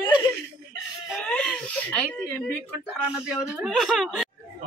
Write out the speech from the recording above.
అయితే ఏం బీక్కుంటారన్న దేవుడు.